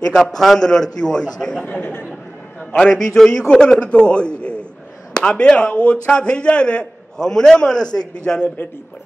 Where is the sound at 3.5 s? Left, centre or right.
Centre.